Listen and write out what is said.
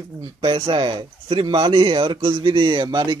पैसा है, सिर्फ मनी है और कुछ भी नहीं है। मनी।